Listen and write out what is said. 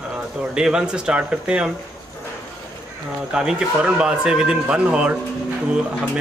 तो डे 1 से स्टार्ट करते हैं हम। काविंग के फ़ौरन बाद से with in 1 our to हमें।